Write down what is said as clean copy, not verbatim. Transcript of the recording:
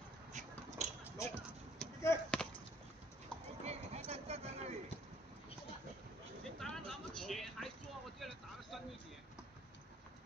你打得那么浅还说，我叫你打得深一点。